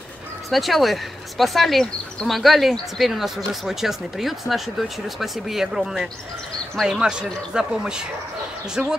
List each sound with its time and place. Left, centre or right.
0.5 s a man's voice: centre